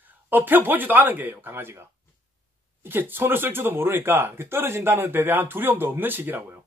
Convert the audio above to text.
업혀보지도 않은 게예요, 강아지가. 이렇게 손을 쓸 줄도 모르니까 떨어진다는 데 대한 두려움도 없는 시기라고요.